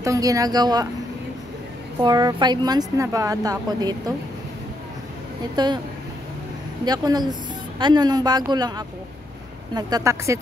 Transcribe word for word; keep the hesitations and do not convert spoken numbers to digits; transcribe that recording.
Itong ginagawa. For five months na ba ata ako dito? Ito, hindi ako nag, ano, nung bago lang ako. Nagtataxi.